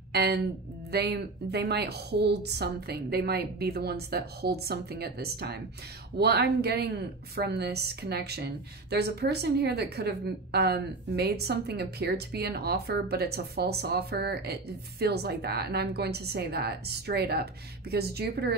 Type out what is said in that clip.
And they might hold something. They might be the ones that hold something at this time. What I'm getting from this connection, there's a person here that could have made something appear to be an offer, but it's a false offer. It feels like that. And I'm going to say that straight up because Jupiter